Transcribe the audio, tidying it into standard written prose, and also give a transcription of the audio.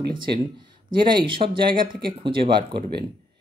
তুলেছেন যে এরা এইসব জায়গা থেকে খুঁজে বার করবেন।